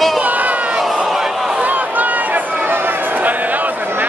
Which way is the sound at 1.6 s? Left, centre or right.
Right.